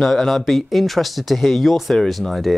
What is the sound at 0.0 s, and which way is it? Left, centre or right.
Speech, centre.